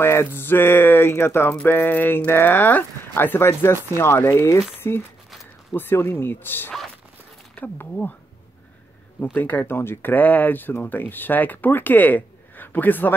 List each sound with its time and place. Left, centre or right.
0.0 s a sound: left
7.5 s speech: left
9.2 s speech: left